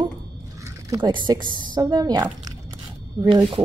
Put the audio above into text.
I think like 6 of them, yeah. Really cool.